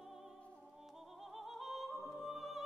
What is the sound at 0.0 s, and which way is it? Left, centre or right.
Music, centre.